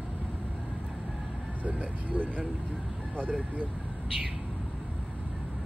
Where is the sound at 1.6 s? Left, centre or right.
Right.